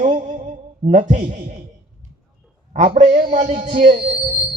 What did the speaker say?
નથી. આપણે એ માલિક છીએ.